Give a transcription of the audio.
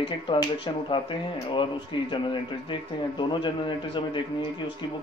एक एक ट्रांजैक्शन उठाते हैं और उसकी जर्नल एंट्रीज देखते हैं। दोनों जर्नल एंट्रीज हमें देखनी है कि उसकी बुक।